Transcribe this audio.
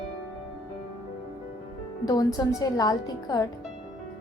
2 चमचे लाल तिखट.